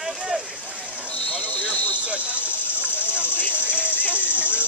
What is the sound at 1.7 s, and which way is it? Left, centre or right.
Vehicle, right.